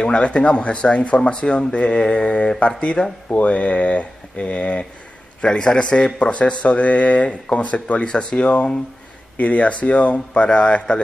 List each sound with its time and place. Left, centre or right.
0.0 s speech: left
5.4 s speech: left
9.4 s speech: left